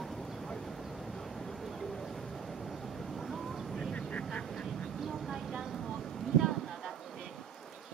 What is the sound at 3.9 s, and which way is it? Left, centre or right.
Vehicle, left.